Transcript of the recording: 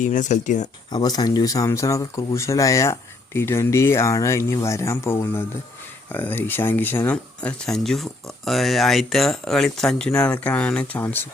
ടീമിനെ സെലക്ട് ചെയ്യുന്നത്. അപ്പോൾ സഞ്ജു സാംസണൊക്കെ ക്രൂഷ്യലായ T20 ആണ് ഇനി വരാൻ പോകുന്നത്. ഇഷാൻ കിഷനും സഞ്ജു ആദ്യത്തെ കളി സഞ്ജുവിനെ ഇറക്കാനാണ് ചാൻസ്.